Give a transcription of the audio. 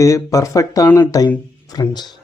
பர்ஃபெக்டான time friends.